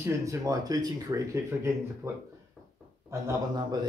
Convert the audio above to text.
Students in my teaching career keep forgetting to put another number.